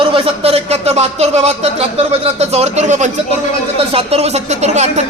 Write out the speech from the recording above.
रुपये 70, 71, 72 रुपये 72, 73 रुपये 73, 74 रुपये, 75 रुपये 75, 76 रुपये, 77 रुपये, 78.